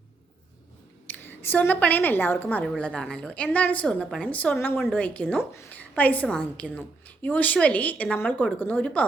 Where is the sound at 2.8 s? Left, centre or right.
Centre.